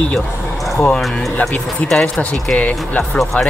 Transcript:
Con la piececita esta, así que la aflojaré.